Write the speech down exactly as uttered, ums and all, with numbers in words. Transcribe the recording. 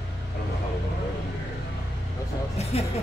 I don't know how they're gonna go. No sauce.